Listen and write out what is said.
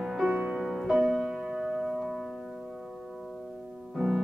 (no speech)